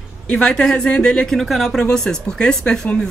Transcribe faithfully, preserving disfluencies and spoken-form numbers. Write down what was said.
E vai ter resenha dele aqui no canal pra vocês, porque esse perfume